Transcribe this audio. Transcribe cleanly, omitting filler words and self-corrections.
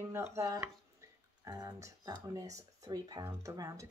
Knot there, and that one is £3, the rounded.